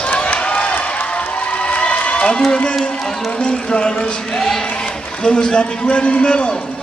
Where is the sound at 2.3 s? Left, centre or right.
Left.